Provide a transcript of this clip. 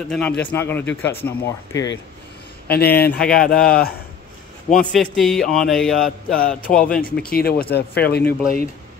Then I'm just not going to do cuts no more, period. And then I got 150 on a 12-inch Makita with a fairly new blade.